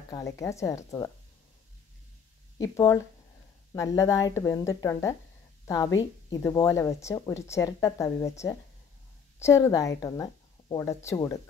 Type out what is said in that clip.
തക്കാളിക്ക ചേർത്തത്. ഇപ്പോൾ നല്ലതായിട്ട് വെന്തിട്ടുണ്ട്. തവി ഇതുപോലെ വെച്ച്, ഒരു ചിരട്ട തവി വെച്ച് ചെറുതായിട്ടൊന്ന് ഉടച്ചു കൊടുക്കുക.